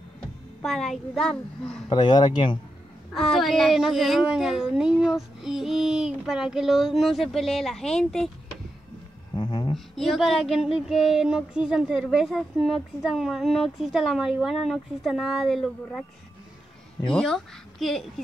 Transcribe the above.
Para ayudar. ¿Para ayudar a quién? A que no se roben a los niños y para que no se pelee la gente. Y para que no existan cervezas, no exista la marihuana, no exista nada de los borrachos. ¿Y vos? Y yo que.